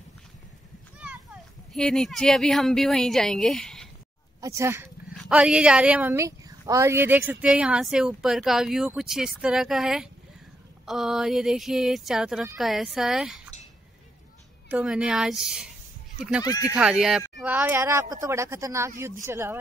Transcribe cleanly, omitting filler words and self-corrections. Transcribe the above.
ये नीचे अभी हम भी वहीं जाएंगे। अच्छा, और ये जा रहे हैं मम्मी। और ये देख सकते हैं यहाँ से ऊपर का व्यू कुछ इस तरह का है। और ये देखिए ये चारों तरफ का ऐसा है। तो मैंने आज इतना कुछ दिखा दिया है। वाह यार, आपका तो बड़ा खतरनाक युद्ध चला हुआ है।